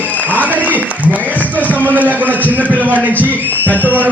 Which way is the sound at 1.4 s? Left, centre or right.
Right.